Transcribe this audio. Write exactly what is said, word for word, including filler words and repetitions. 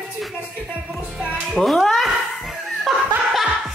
Chicas, ¿qué tal? ¿Cómo estáis?